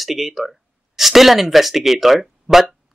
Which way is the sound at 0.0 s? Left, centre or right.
Centre.